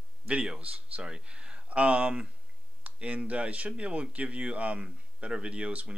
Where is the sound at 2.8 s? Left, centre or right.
Right.